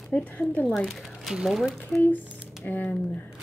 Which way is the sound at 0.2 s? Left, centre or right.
Left.